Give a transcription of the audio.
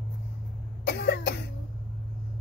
No.